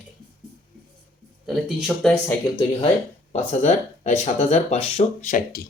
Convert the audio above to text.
তাহলে 3 সপ্তাহে সাইকেল তৈরি হয় 7560টি।